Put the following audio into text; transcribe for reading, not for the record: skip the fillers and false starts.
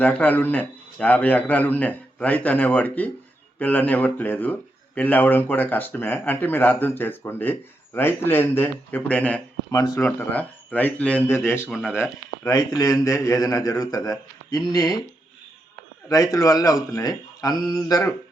ఎకరాలు ఉన్నాయి, 50 ఎకరాలు ఉన్నాయి. రైతు అనేవాడికి పిల్లని ఇవ్వట్లేదు. పెళ్ళి అవ్వడం కూడా కష్టమే. అంటే మీరు అర్థం చేసుకోండి, రైతు లేనిదే ఎప్పుడైనా మనుషులు ఉంటారా? రైతు లేనిదే దేశం ఉన్నదా? రైతు లేనిదే ఏదైనా జరుగుతుందా? ఇన్ని రైతుల వల్ల అవుతున్నాయి. అందరూ.